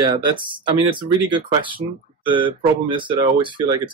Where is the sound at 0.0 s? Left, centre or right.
Centre.